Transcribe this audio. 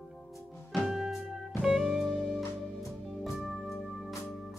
(no speech)